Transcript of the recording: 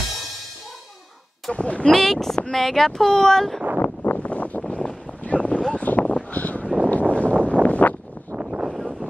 Mix Megapol.